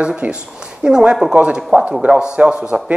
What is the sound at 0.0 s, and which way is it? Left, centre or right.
Speech, right.